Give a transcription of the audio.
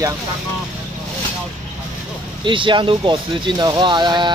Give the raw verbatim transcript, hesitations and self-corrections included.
一箱如果十斤的话，大概。